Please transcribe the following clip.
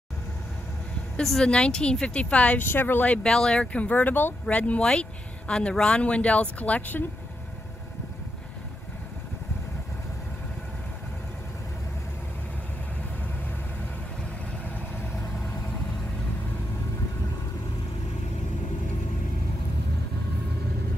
This is a 1955 Chevrolet Bel Air convertible, red and white, on the Ron Windell's collection.